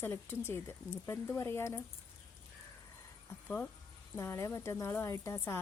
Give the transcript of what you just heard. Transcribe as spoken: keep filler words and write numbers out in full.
സെലക്റ്റും ചെയ്ത്. ഇനിയിപ്പോൾ എന്ത് പറയാനാ? അപ്പോൾ നാളെയോ മറ്റന്നാളോ ആയിട്ട് ആ.